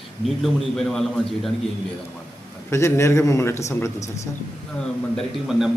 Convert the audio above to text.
నీటిలో మునిగిపోయిన వాళ్ళని మనం చేయడానికి ఏమీ లేదనమాట. ప్రజలు నేరుగా మిమ్మల్ని ఎట్లా సంప్రదించాలి సార్? మన డైరెక్ట్గా మన నెంబర్.